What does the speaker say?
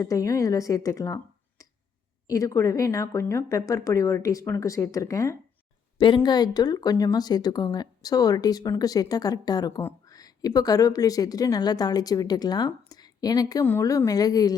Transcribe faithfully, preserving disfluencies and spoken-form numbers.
இதையும் இதில் சேர்த்துக்கலாம். இது கூடவே நான் கொஞ்சம் பெப்பர் பொடி ஒரு டீஸ்பூனுக்கு சேர்த்துருக்கேன். பெருங்காயத்தூள் கொஞ்சமாக சேர்த்துக்கோங்க. ஸோ ஒரு டீஸ்பூனுக்கு சேர்த்தா கரெக்டாக இருக்கும். இப்போ கருவேப்பிலை சேர்த்துட்டு நல்லா தாளித்து விட்டுக்கலாம். எனக்கு முழு மிளகு இல்லை.